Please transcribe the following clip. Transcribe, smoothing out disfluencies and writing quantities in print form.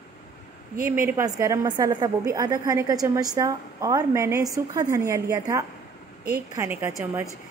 ये मेरे पास गरम मसाला था, वो भी आधा खाने का चम्मच था। और मैंने सूखा धनिया लिया था 1 खाने का चम्मच।